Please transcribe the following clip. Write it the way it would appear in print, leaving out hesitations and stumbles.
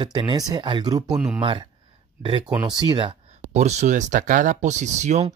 Pertenece al grupo Numar, reconocida por su destacada posición.